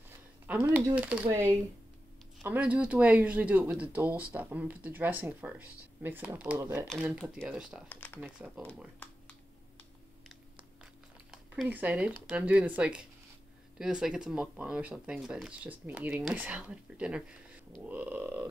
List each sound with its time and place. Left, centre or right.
0.5 s speech: centre
8.6 s a sound: centre
11.5 s speech: centre